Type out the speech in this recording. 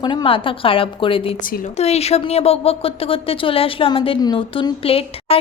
করে মাথা খারাপ করে দিচ্ছিল। তো এইসব নিয়ে বকবক করতে করতে চলে আসলো আমাদের নতুন প্লেট। আর